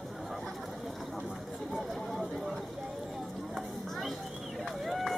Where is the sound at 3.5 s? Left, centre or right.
Centre.